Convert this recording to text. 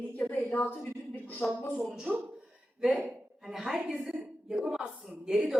52 ya da 56 günlük bir kuşatma sonucu ve hani herkesin yapamazsın, geri dön.